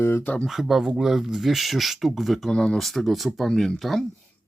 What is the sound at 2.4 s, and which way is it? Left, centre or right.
Speech, centre.